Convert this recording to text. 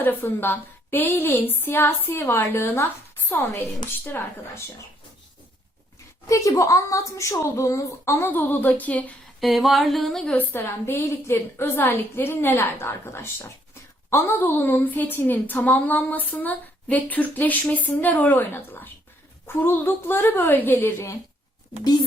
Tarafından beyliğin siyasi varlığına son verilmiştir arkadaşlar. Peki bu anlatmış olduğumuz Anadolu'daki varlığını gösteren beyliklerin özellikleri nelerdi arkadaşlar? Anadolu'nun fethinin tamamlanmasını ve Türkleşmesinde rol oynadılar. Kuruldukları bölgeleri